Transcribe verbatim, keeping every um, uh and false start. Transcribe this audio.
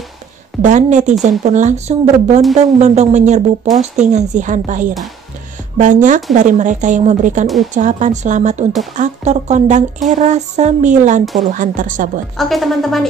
Dan netizen pun langsung berbondong-bondong menyerbu postingan Jihan Fahira. Banyak dari mereka yang memberikan ucapan selamat untuk aktor kondang era sembilan puluhan tersebut. Oke teman-teman,